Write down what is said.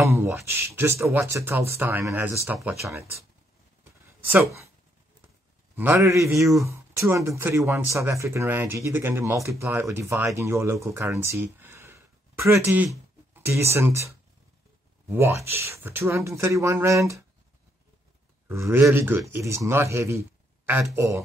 Watch, just a watch that tells time and has a stopwatch on it. So, not a review, 231 South African rand. You're either going to multiply or divide in your local currency. Pretty decent watch for 231 rand. Really good. It is not heavy at all.